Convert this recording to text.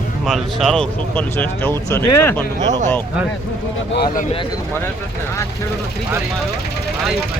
માલ સારો સુપર છે, 1456 રૂપિયાનો ભાવ.